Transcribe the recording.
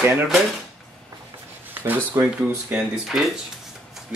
Scanner bag. So I'm just going to scan this page.